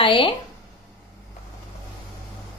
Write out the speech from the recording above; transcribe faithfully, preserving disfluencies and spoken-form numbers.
आहे.